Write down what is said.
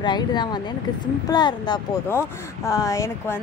Pride தான் வந்து எனக்கு சிம்பிளாக இருந்தால் போதும். எனக்கு வந்து.